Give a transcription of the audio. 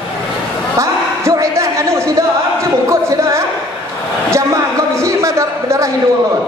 Ha? Juraidah nganu sida, ha? Bisi bungkut sida ya. Jamang kau bisi mah berdarah hidung lo.